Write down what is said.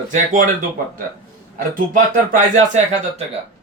জ্যাকওয়ার্ডের দোপাট্টা, আর দোপাট্টার প্রাইসে আছে 1000 টাকা।